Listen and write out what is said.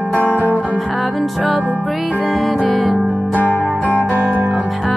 I'm having trouble breathing in. I'm